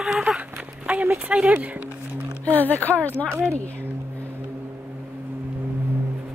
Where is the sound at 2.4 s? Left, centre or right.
Left.